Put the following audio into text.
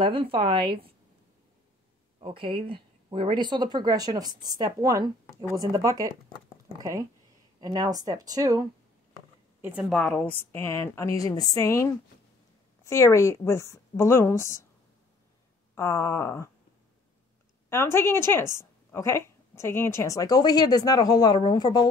11.5. Okay, we already saw the progression of step one. It was in the bucket. Okay, and now step two, it's in bottles, and I'm using the same theory with balloons. And I'm taking a chance, okay? I'm taking a chance. Like over here, there's not a whole lot of room for